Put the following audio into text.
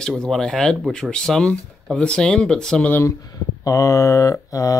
It with what I had, which were some of the same, but some of them are